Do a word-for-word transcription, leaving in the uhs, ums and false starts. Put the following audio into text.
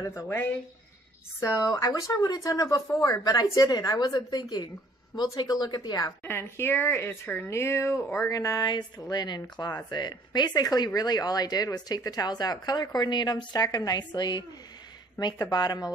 Out of the way. So I wish I would have done it before, but I didn't. I wasn't thinking. We'll take a look at the app. And here is her new organized linen closet. Basically, really all I did was take the towels out, color coordinate them, stack them nicely, make the bottom a